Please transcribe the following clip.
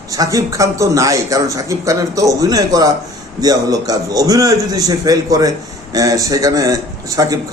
শাকিব খান তো নাই, কারণ শাকিব খানের তো অভিনয় করা দেওয়া হলো কাজ। অভিনয় যদি সে ফেল করে, সেখানে শাকিব।